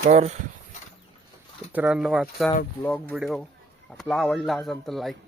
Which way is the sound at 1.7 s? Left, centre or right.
Centre.